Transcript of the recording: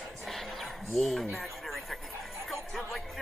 Whoa. Imaginary technique. Scope him like.